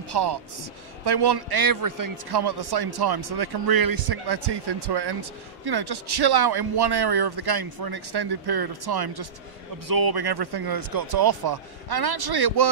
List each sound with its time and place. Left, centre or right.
0.1 s a man's voice: right